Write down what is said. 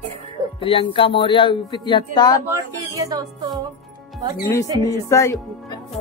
Priyanka Maurya UP 73। Support कीजिए दोस्तों। Miss निशा।